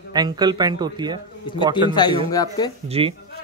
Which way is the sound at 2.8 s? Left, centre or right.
Right.